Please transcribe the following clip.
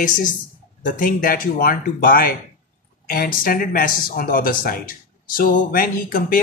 Places the thing that you want to buy and standard masses on the other side. So when he compares